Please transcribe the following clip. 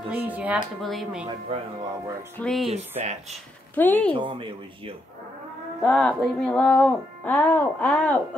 Please, you have to believe me. My brother-in-law works in dispatch. Please. He told me it was you. Stop, leave me alone. Ow, ow.